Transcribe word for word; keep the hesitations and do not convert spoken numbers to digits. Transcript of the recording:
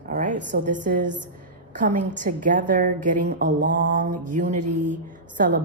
All right, so this is coming together, getting along, unity, celebration.